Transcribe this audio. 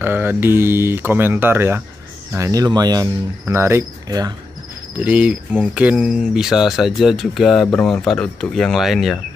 di komentar ya. Nah, ini lumayan menarik ya. Jadi mungkin bisa saja juga bermanfaat untuk yang lain ya.